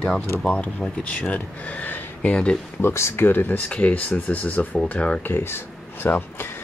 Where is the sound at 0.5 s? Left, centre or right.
Left.